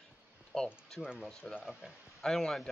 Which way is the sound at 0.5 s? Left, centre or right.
Centre.